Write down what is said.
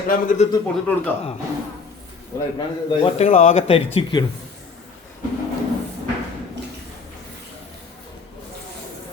നമുക്ക് എടുത്തിട്ട് പുറത്തിട്ട് കൊടുക്കാം. ഒരു അഭിപ്രായം ഇതായി. ഒറ്റകളാകെ തരിച്ചിരിക്കുകയാണ്.